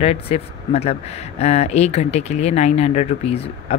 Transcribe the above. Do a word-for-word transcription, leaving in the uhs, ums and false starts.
सिर्फ मतलब एक घंटे के लिए nine hundred rupees.